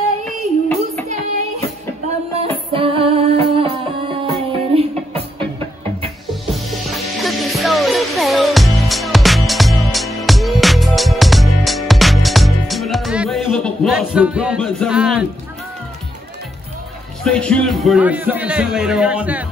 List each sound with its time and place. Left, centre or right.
1.0 s a sound: right
2.7 s music: centre
6.5 s music: centre
17.2 s a man's voice: centre